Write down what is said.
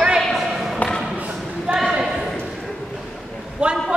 Judges. 1.